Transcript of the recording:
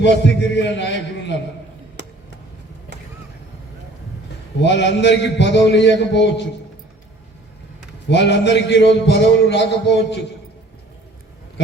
బస్తీ తిరిగిన నాయకులు ఉన్నారు. వాళ్ళందరికీ పదవులు ఇవ్వకపోవచ్చు, వాళ్ళందరికీ ఈరోజు పదవులు రాకపోవచ్చు.